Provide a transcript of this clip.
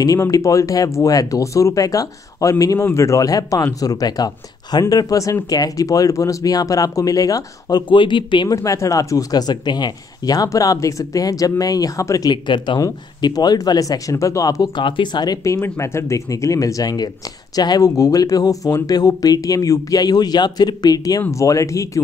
Minimum deposit है वो है 200 रुपये का और मिनिमम विड्रॉल है 500 रुपये का। 100% cash deposit bonus भी यहाँ पर आपको मिलेगा और कोई भी पेमेंट मेथड आप चूज़ कर सकते हैं। यहाँ पर आप देख सकते हैं जब मैं यहाँ पर क्लिक करता हूँ डिपॉजिट वाले सेक्शन पर तो आपको काफ़ी सारे पेमेंट मेथड देखने के लिए मिल जाएंगे, चाहे वो गूगल पे हो, फ़ोन पे हो, पेटीएम यूपीआई हो या फिर पेटीएम वॉलेट ही क्यों।